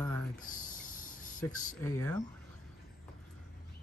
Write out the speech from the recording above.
Like 6 a.m.